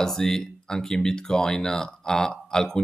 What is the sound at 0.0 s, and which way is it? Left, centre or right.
Speech, centre.